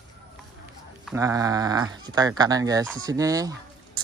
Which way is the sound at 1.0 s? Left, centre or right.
Centre.